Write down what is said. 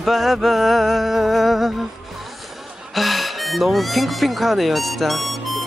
빠밤. 너무 핑크핑크하네요, 진짜.